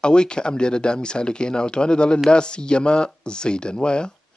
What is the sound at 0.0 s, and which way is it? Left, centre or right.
Speech, left.